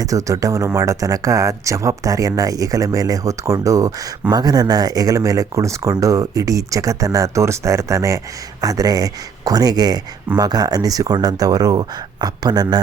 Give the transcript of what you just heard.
ದೊಡ್ಡವನು ಮಾಡೋ ತನಕ ಜವಾಬ್ದಾರಿಯನ್ನು ಹೆಗಲ ಮೇಲೆ ಹೊತ್ಕೊಂಡು, ಮಗನನ್ನು ಹೆಗಲ ಮೇಲೆ ಕುಣಿಸ್ಕೊಂಡು ಇಡೀ ಜಗತ್ತನ್ನು ತೋರಿಸ್ತಾ ಇರ್ತಾನೆ. ಆದರೆ ಕೊನೆಗೆ ಮಗ ಅನ್ನಿಸಿಕೊಂಡಂಥವರು ಅಪ್ಪನನ್ನು.